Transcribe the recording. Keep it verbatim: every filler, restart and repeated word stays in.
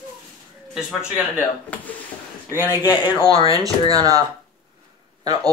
This is what you're gonna do. You're gonna get an orange. You're gonna, gonna